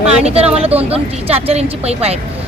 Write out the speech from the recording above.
पाणी तर आम्हाला 2-2, 4-4 इंची पाईप आहेत.